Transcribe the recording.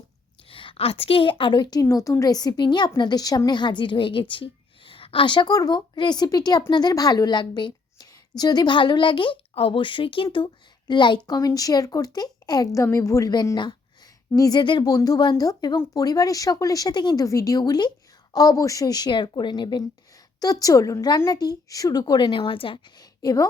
আজকে আরও একটি নতুন রেসিপি নিয়ে আপনাদের সামনে হাজির হয়ে গেছি। আশা করব রেসিপিটি আপনাদের ভালো লাগবে। যদি ভালো লাগে অবশ্যই কিন্তু like, comment, share করতে একদমই ভুলবেন না। নিজেদের বন্ধুবান্ধব এবং পরিবারের সকলের সাথে কিন্তু ভিডিওগুলি অবশ্যই শেয়ার করে নেবেন। তো চলুন রান্নাটি শুরু করে নেওয়া যাক এবং